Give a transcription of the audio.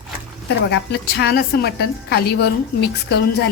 तर बघा, आपलं छान असं मटण खालीवरून मिक्स करून झालं.